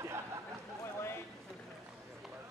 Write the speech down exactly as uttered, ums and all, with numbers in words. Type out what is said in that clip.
Boy, Lane.